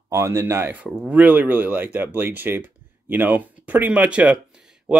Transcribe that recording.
on the knife. Really, really like that blade shape. You know, pretty much a, well,